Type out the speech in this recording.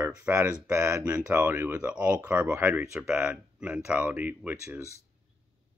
Fat is bad mentality with the all carbohydrates are bad mentality, which is